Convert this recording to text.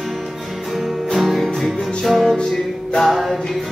อยู่ที่เป็นโชคชะตาที่